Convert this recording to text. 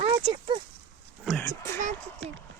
Aa, çıktı. Çıktı, ben tutayım.